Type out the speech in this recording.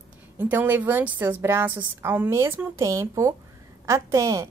Então, levante seus braços ao mesmo tempo até.